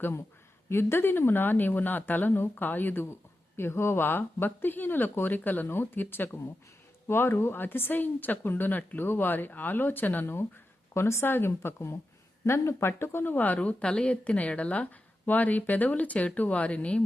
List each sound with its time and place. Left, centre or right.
0.7 s speech: left
10.9 s a woman's voice: left